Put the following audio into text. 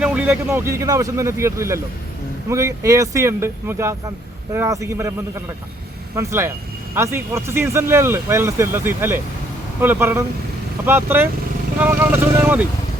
ഉള്ളിലേക്ക് നോക്കിയിരിക്കുന്ന ആവശ്യം തന്നെ തിയേറ്ററില്ലല്ലോ. നമുക്ക് AC ഉണ്ട്, നമുക്ക് ആ സീൻ വരുമ്പോൾ കണ്ടെടുക്കാം. മനസ്സിലായോ? ആ സീൻ കുറച്ച് സീൻസ് അല്ലേ ഉള്ളു, വയലൻസ് ഉള്ള സീൻ അല്ലേ ഉള്ളു പറയണത്. അപ്പോൾ അത്രയും കണ്ടു മതി.